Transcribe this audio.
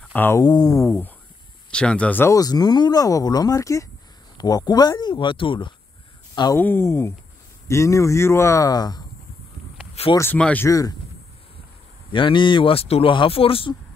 Au shandza zao zinunulwa, wavolwa marqué, wakubali, watolwa. Au ini uhirwa force majeure. Yani wasitolwa ha force.